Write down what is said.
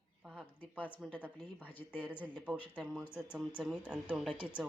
पहा, अगदी 5 मिनिटात आपली ही भाजी तयार झाली. पाहू शकता, मस्त चमचमीत आणि तोंडाची चव.